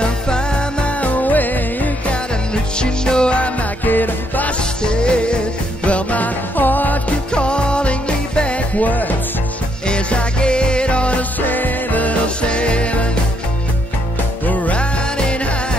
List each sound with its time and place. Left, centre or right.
0.0 s music: left
2.5 s music: left
3.8 s music: left
4.5 s music: left
5.9 s music: left
7.3 s music: left
9.8 s music: left
11.4 s music: left
12.4 s music: left
14.4 s music: left
14.8 s music: left